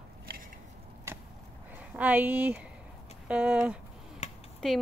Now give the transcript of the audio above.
Aí tem.